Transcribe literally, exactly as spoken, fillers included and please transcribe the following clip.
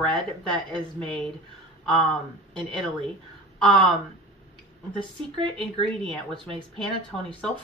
Bread that is made um, in Italy. Um, the secret ingredient which makes panettone so